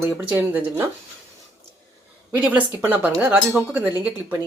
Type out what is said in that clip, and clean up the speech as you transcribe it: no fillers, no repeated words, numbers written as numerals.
எப்படி செய்யணும்னு தெரிஞ்சுக்கணும். வீடியோ ஃபுல்லாக ஸ்கிப் பண்ணா பாருங்கள். ராஜி ஹோம்க்கு இந்த லிங்கை கிளிக் பண்ணி.